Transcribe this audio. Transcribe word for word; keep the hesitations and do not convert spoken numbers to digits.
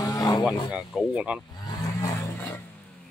Hoành cũ của nó.